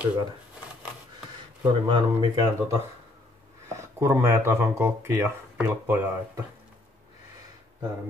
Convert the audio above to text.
Hyvät. Sori, mä en oo mikään gourmet-tason kokki ja pilppoja, että tää.